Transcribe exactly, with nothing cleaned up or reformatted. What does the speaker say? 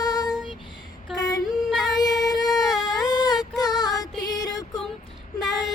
கண்ணயர காத்திருக்கும்.